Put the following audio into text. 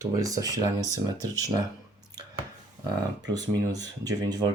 Tu jest zasilanie symetryczne, plus minus 9 V.